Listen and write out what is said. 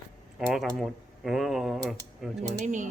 อ๋อตามหมดเออเออเออเออ มันยังไม่มี